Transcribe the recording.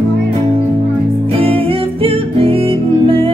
If you leave me.